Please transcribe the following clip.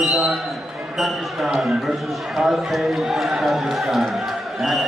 From Kazakhstan versus Karpe from Kazakhstan. Mat.